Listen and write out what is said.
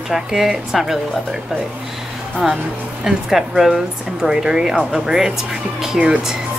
Jacket. It's not really leather, but and it's got rose embroidery all over it. It's pretty cute.